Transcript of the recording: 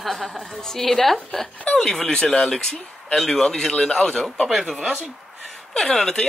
Zie je dat? Nou, lieve Lucella en Luxie. En Luan, die zit al in de auto. Papa heeft een verrassing. Wij gaan naar de